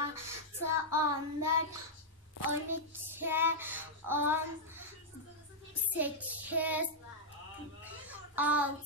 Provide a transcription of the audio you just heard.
6, 14, 12, 10, 8, 6.